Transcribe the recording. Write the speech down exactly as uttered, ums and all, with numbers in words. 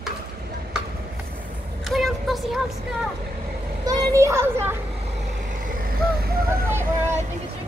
Toi on tosi hauskaa. Toi on niin hauskaa. Okay, Aura, I think it's your